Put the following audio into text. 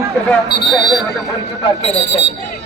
এবং ইসরায়েলের মতো গোলকিপার এনেছেন।